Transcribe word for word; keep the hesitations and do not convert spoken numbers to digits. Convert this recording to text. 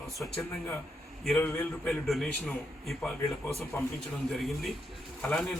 స్వచ్ఛందంగా ఇరవై వేల రూపాయల డొనేషను ఈ ప- వీళ్ళ కోసం పంపించడం జరిగింది. అలానే.